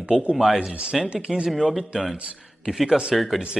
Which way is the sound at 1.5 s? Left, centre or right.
Centre.